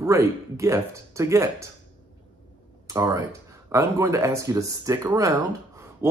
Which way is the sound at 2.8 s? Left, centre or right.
Centre.